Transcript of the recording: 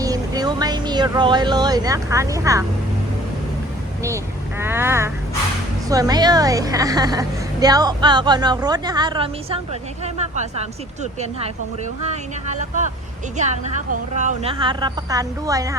ริ้วไม่มีรอยเลยนะคะนี่ค่ะ นี่ สวยไหมเอ่ย เดี๋ยวก่อนออกรถนะคะ เรามีช่างตรวจให้มากกว่า 30 จุดเปลี่ยนถ่ายของเหลวให้นะคะ แล้วก็อีกอย่างนะคะของเรานะคะ รับประกันด้วยนะคะ